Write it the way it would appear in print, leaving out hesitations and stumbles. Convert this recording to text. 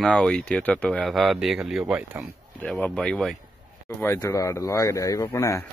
ना हुई थी तो होया था, देख लियो भाई थम। जय बाबा की भाई। तो भाई थोड़ा आड़ लाग रहा है अपने।